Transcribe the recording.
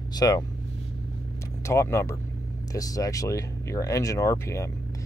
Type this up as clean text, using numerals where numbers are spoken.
So, top number, this is actually your engine RPM.